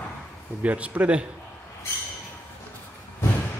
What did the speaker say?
Bjert spreadde.